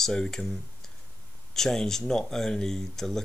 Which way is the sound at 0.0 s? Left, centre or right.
Centre.